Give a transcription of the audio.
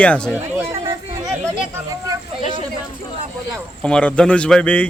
ક્યાં છે અમારો ધનુષભાઈ બે.